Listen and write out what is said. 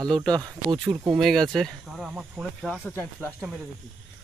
আলোটা প্রচুর কমে গেছে। আমার ফোনে ফ্ল্যাশ আছে, আমি ফ্ল্যাশটা মেরে দেখি।